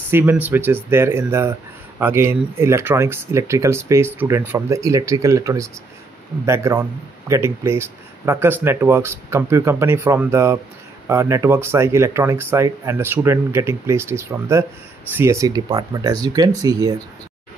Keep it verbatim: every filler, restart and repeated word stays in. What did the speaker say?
Siemens, which is there in the again electronics electrical space, student from the electrical electronics background getting placed. Ruckus Networks, computer company from the uh, network side, electronics side, and the student getting placed is from the C S E department, as you can see here.